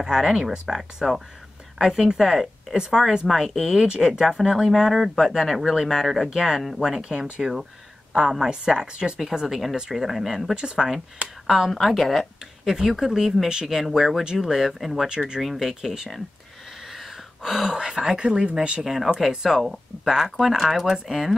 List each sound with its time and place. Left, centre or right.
0.0 s speech: centre
3.3 s speech: centre
3.8 s speech: centre
7.1 s speech: centre
9.5 s speech: centre
10.5 s speech: centre
11.4 s speech: centre
12.6 s speech: centre
15.0 s speech: centre
15.4 s speech: centre; by 18.9 s right
19.1 s speech: centre